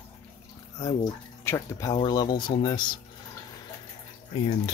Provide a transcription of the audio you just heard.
I will check the power levels on this and